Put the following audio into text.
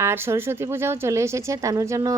আর সরস্বতী পূজাও চলে এসেছে, তানুর জন্য।